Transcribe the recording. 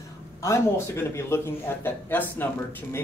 I'm also going to be looking at that S number to make